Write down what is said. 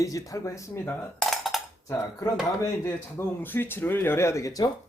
게이지 탈거했습니다. 자, 그런 다음에 이제 자동 스위치를 열어야 되겠죠?